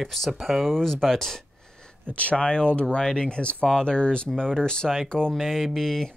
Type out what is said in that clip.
suppose, but a child riding his father's motorcycle, maybe.